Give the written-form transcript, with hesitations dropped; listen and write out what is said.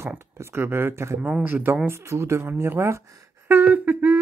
Parce que bah, carrément, je danse tout devant le miroir.